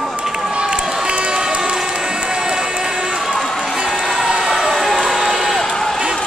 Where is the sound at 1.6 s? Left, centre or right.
Right.